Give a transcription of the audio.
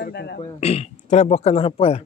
¿Crees vos que no se puede?